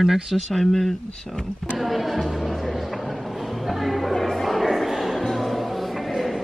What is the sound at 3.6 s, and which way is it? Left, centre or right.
Music, centre.